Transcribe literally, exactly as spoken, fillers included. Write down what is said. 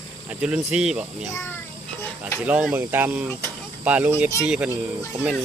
อ่าจุลินทรีย์บ่เมียง ก็สิลองเบิ่งตามป้าลุง FC เพิ่นคอมเมนต์.